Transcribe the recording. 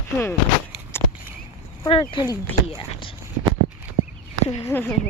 Where could he be at?